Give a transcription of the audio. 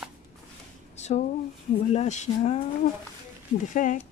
So, wala siyang defect.